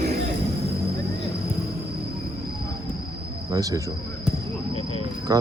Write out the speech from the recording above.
나이스 해줘.